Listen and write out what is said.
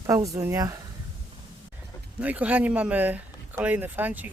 Pauzunia. No i kochani, mamy kolejny fancik.